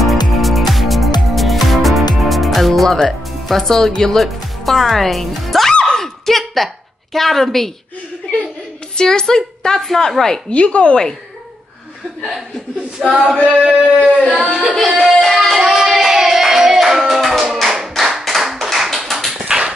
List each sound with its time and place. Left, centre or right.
0.0 s music: centre
5.9 s a sound: centre
8.9 s a woman's voice: centre
10.5 s speech: left
13.0 s speech: centre
13.4 s a sound: right
14.4 s speech: centre
15.1 s music: centre
15.5 s music: centre
17.9 s tap: centre
19.3 s clip-clop: centre